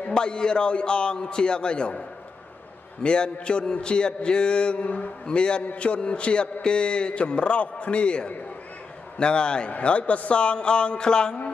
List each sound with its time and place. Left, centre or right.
0.1 s a man's voice: left
4.8 s speech: left
5.2 s a man's voice: left